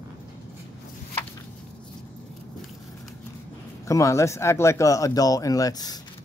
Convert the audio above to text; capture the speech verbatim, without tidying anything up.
Come on, let's act like an adult and let's